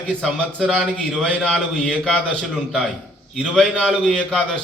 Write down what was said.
సంవత్సరానికి 24 ఏకాదశులు ఉంటాయి. 24 ఏకాదశులు.